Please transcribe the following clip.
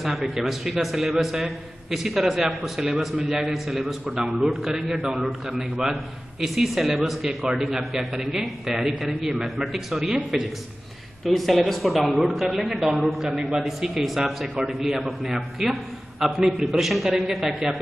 यहाँ पे केमिस्ट्री का सिलेबस है। इसी तरह से आपको सिलेबस मिल जाएगा। इस सिलेबस को डाउनलोड करेंगे। डाउनलोड करने के बाद इसी सिलेबस के अकॉर्डिंग आप क्या करेंगे, तैयारी करेंगे। ये मैथमेटिक्स और ये फिजिक्स। तो इस सिलेबस को डाउनलोड कर लेंगे। डाउनलोड करने के बाद इसी के हिसाब से अकॉर्डिंगली आप अपने आप की अपनी प्रिपरेशन करेंगे ताकि आप।